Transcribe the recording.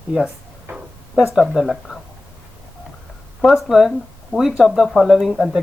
Yes, best of the luck. First one, which of the following ಅಂತ.